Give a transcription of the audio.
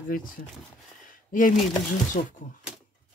Говорится. Я имею в виду джинсовку.